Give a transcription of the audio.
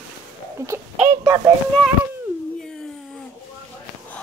Dit is banana.